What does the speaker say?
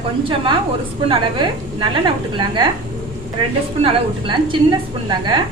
கொஞ்சமாக ஒரு ஸ்பூன் அளவு நல்லெண்ணெய் விட்டுக்கலாங்க. 2 ஸ்பூன் அளவு விட்டுக்கலாம். சின்ன ஸ்பூன் தாங்க.